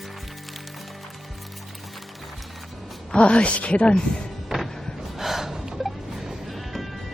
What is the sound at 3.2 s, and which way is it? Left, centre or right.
Speech, left.